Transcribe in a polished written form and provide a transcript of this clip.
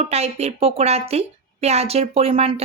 টাইপের পকোড়াতে পেঁয়াজের পরিমাণটা।